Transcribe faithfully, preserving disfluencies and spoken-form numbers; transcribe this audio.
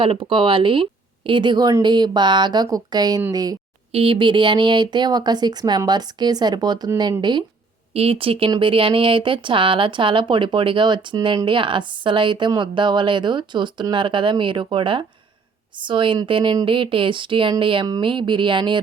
కలుపుకోవాలి. ఇదిగోండి, బాగా కుక్ అయింది. ఈ బిర్యానీ అయితే ఒక సిక్స్ మెంబర్స్కి సరిపోతుందండి. ఈ చికెన్ బిర్యానీ అయితే చాలా చాలా పొడి పొడిగా వచ్చిందండి. అస్సలు అయితే ముద్ద అవ్వలేదు. చూస్తున్నారు కదా మీరు కూడా. సో ఇంతేనండి, tasty and yummy biryani.